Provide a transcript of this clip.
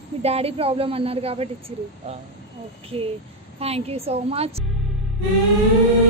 మీ daddy problem అన్నారు కాబట్టి ఇచ్చిర్రు. Okay, thank you so much.